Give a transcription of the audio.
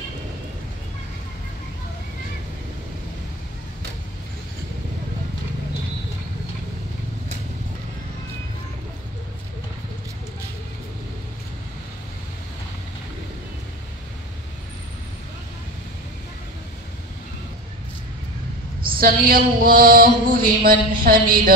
سمع الله لمن حمده.